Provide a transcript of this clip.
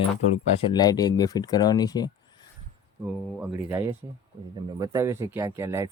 થોડીક પાછળ લાઇટ એક બે ફિટ કરવાની છે, તો આગળ જઈએ છે, પછી તમને બતાવીએ છે ક્યાં ક્યાં લાઇટ.